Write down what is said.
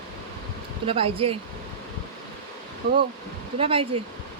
तुला पाहिजे? हो, तुला पाहिजे.